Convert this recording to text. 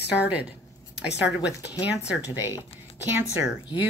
Started. I started with Cancer today. Cancer, you.